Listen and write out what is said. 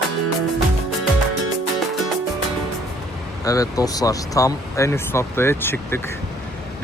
Evet dostlar, tam en üst noktaya çıktık.